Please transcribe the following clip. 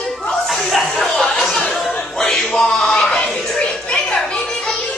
The grocery store. What do you want? Maybe I should dream bigger. Maybe it could be.